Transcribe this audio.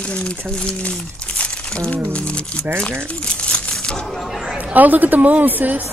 Television burger. Oh, look at the moon, sis.